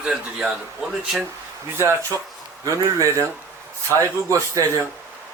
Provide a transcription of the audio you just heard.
Güzeldir yani. Onun için bize çok gönül verin, saygı gösterin.